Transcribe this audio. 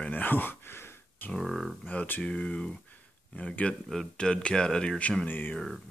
Right now, or how to get a dead cat out of your chimney, or